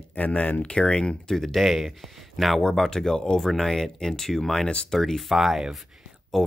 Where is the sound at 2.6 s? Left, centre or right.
Centre.